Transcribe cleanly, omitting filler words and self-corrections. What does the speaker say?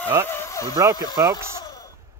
Oh, we broke it, folks.